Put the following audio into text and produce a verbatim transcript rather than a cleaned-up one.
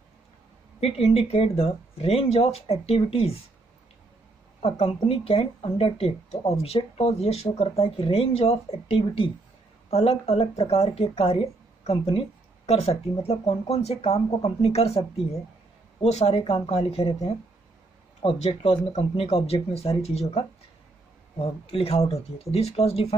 It indicate the range of activities a company can undertake. तो object clause ये show करता है कि range of activity, अलग अलग प्रकार के कार्य कंपनी कर सकती है, मतलब कौन कौन से काम को कंपनी कर सकती है, वो सारे काम कहाँ लिखे रहते हैं? ऑब्जेक्ट क्लॉज में। कंपनी का ऑब्जेक्ट में सारी चीज़ों का लिखावट होती है। तो this clause define.